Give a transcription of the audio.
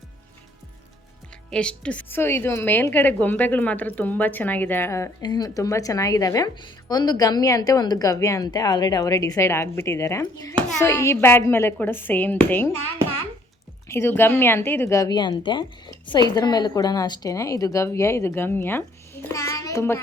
ಎಷ್ಟು. ಸೊ ಇದು ಮೇಲ್ಗಡೆ ಗೊಂಬೆಗಳು ಮಾತ್ರ ತುಂಬ ಚೆನ್ನಾಗಿದೆ, ತುಂಬ ಚೆನ್ನಾಗಿದ್ದಾವೆ. ಒಂದು ಗಮ್ಯ ಅಂತೆ, ಒಂದು ಗವ್ಯ ಅಂತೆ. ಆಲ್ರೆಡಿ ಅವರೇ ಡಿಸೈಡ್ ಆಗಿಬಿಟ್ಟಿದ್ದಾರೆ. ಸೊ ಈ ಬ್ಯಾಗ್ ಮೇಲೆ ಕೂಡ ಸೇಮ್ ಥಿಂಗ್. ಇದು ಗಮ್ಯ ಅಂತೆ, ಇದು ಗವ್ಯ ಅಂತೆ. ಸೊ ಇದ್ರ ಮೇಲೆ ಕೂಡ ಅಷ್ಟೇ, ಇದು ಗವ್ಯ, ಇದು ಗಮ್ಯ. ತುಂಬ.